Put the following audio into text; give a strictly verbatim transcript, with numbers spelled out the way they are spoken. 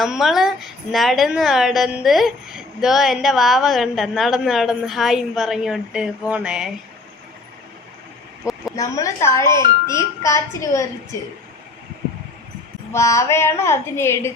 നമ്മൾ നടന്ന് നടന്ന് ദോ എന്റെ വാവ കണ്ട നടന്ന് നടന്ന് ഹായും പറഞ്ഞോട്ട് പോണേ. നമ്മൾ താഴെ എത്തി കാച്ചിൽ പറിച്ച്. വാവയാണ് അതിനെ എടു.